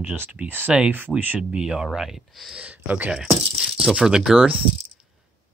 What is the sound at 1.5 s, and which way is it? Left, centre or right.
Speech, centre.